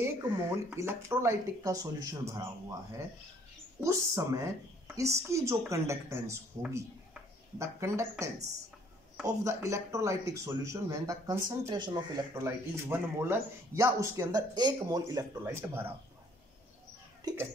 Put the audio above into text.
1 मोल electrolytic का solution भरा हुआ है, उस समय इसकी जो कंडक्टेंस होगी, the conductance of the electrolytic solution when the concentration of electrolyte is 1 molar, या उसके अंदर 1 मोल इलेक्ट्रोलाइट भरा हुआ है, ठीक है।